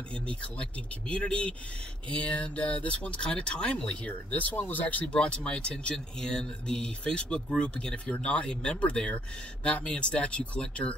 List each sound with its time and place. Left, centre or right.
0.1 s speech: left
4.1 s speech: left
5.0 s speech: centre